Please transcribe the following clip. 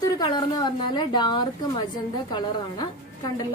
ഒരു കളർ എന്ന് പറഞ്ഞാൽ ഡാർക്ക് മജന്ത കളറാണ്. കണ്ടല്ലോ.